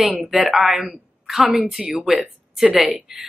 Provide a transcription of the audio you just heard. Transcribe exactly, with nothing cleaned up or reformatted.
Thing that I'm coming to you with today.